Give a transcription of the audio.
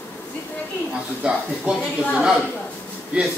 Sí, estoy aquí. Así está, es constitucional. Fíjense.